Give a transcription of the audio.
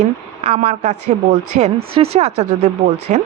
আমার কাছে বলছেন, শ্রী শ্রী আচার্যদেব বলছেন।